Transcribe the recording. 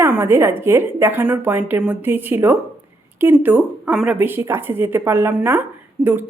আমাদের আজকের দেখানোর পয়েন্টের মধ্যেই ছিল, কিন্তু আমরা বেশি কাছে যেতে পারলাম না, দূর।